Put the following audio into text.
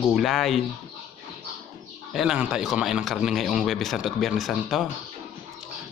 Gulay. Kailangan tayo kumain ng karne ngayong Huwebes Santo at Biyernes Santo.